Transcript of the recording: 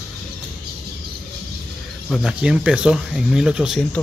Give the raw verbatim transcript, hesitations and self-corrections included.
Bueno, aquí empezó en mil ochocientos.